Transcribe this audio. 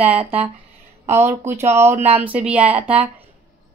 आया था और कुछ और नाम से भी आया था।